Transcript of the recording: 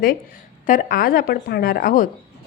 तर आज आपण पाहणार आहोत.